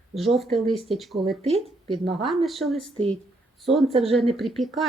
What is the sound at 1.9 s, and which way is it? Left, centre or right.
Speech, centre.